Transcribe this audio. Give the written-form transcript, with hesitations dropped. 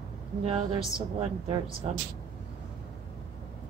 No, there's still one there. It's gone.